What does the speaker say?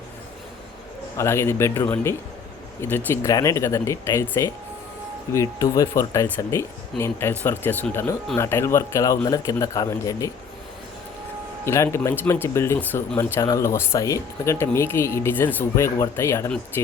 అలాగే ఇది బెడ్రూమ్ అండి. ఇది వచ్చి గ్రానైట్ కదండి, టైల్సే. ఇవి 2x4 tiles అండి. నేను టైల్స్ వర్క్ చేస్తుంటాను. నా టైల్ వర్క్ ఎలా ఉందనేది కింద కామెంట్ చేయండి. ఇలాంటి మంచి మంచి బిల్డింగ్స్ మన ఛానల్లో వస్తాయి. ఎందుకంటే మీకు ఈ డిజైన్స్ ఉపయోగపడతాయి. ఏడన్నా.